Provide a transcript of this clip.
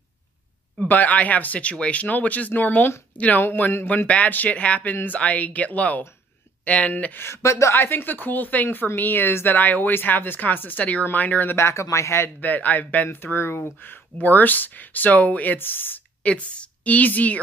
But I have situational, which is normal. You know, when bad shit happens, I get low. But I think the cool thing for me is that I always have this constant steady reminder in the back of my head that I've been through worse. So it's easier.